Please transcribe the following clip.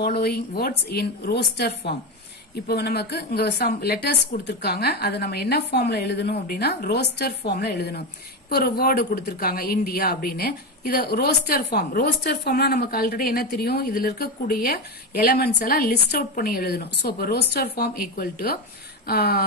Following words in roster form. இப்போ நமக்கு இங்க சம் லெட்டர்ஸ் கொடுத்துருக்காங்க. அதை நம்ம என்ன ஃபார்ம்ல எழுதணும் அப்படின்னா ரோஸ்டர் ஃபார்ம்ல எழுதணும். இப்போ ஒரு வேர்டு கொடுத்துருக்காங்க இந்தியா அப்படின்னு. இதை roster form. Roster ஃபார்ம்னா நமக்கு ஆல்ரெடி என்ன தெரியும், இதுல இருக்கக்கூடிய எலமெண்ட்ஸ் எல்லாம் லிஸ்ட் அவுட் பண்ணி எழுதணும். ஸோ இப்போ roster form equal to